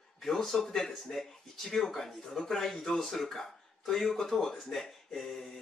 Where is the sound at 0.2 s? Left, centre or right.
Centre.